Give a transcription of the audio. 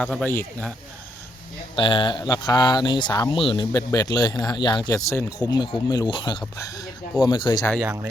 กันไปอีกนะฮะ แต่ราคาใน30,000นี่เบ็ดๆเลยนะฮะยาง7เส้นคุ้มไม่คุ้มไม่รู้นะครับ เพราะว่าไม่เคยใช้ยางนี้